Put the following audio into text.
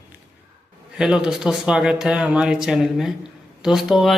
Hello दोस्तों, स्वागत है हमारे चैनल में। दोस्तों।